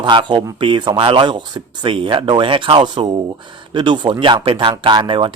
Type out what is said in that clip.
ภาคมปี 2564 ฮะโดยให้เข้าสู่ฤดูฝนอย่างเป็นทางการในวัน